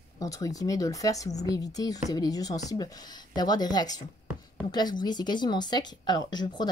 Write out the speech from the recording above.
entre guillemets, de le faire si vous voulez éviter, si vous avez les yeux sensibles, d'avoir des réactions. Donc là, vous voyez, c'est quasiment sec. Alors, je prends